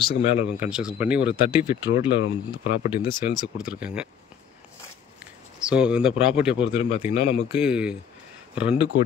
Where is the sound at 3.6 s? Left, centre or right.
Centre.